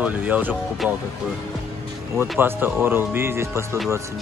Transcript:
Я уже покупал такую. Вот паста Oral-B, здесь по 129.